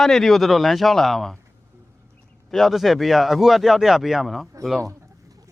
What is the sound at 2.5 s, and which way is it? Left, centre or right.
Speech, centre.